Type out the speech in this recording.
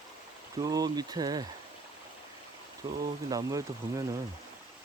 저 밑에 저기 나무에도 보면은.